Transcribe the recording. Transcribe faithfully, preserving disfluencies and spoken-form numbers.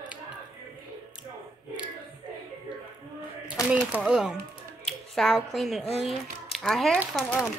I mean, some um sour cream and onion. I had some um.